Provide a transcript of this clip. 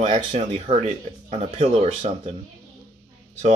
Accidentally hurt it on a pillow or something. So